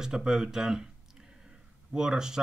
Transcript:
Pöytään. Vuorossa.